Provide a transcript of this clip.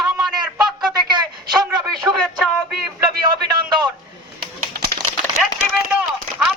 রহমানের পক্ষ থেকে সংগ্রামী শুভেচ্ছা ও বিপ্লবী অভিনন্দন। নেতৃবৃন্দ।